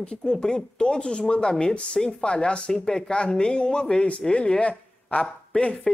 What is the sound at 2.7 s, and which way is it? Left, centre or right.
Speech, centre.